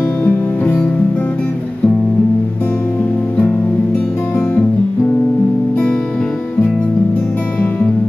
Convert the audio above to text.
(no speech)